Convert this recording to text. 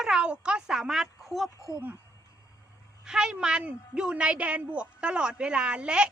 เราก็สามารถควบคุม ให้มันอยู่ในแดนบวกตลอดเวลาและ